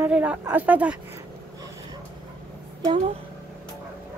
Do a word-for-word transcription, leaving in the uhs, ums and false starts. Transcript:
Aspetta. Vediamo.